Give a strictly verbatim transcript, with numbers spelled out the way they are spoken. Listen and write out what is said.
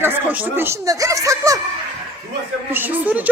Biraz koştu peşinden. Elif sakla. Bir şey soracağım.